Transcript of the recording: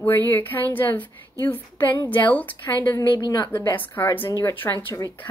Where you're kind of, you've been dealt kind of maybe not the best cards and you are trying to